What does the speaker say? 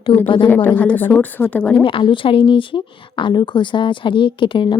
উপাদান বলা যেতে পারে। সোর্স হতে পারে। আমি আলু ছাড়িয়ে নিয়েছি, আলুর খোসা ছাড়িয়ে কেটে নিলাম।